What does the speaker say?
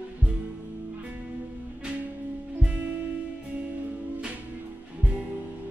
(no speech)